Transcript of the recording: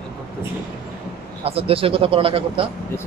করতেছি। আচ্ছা, দেশে কোথায় পড়ালেখা করতা? দেশে।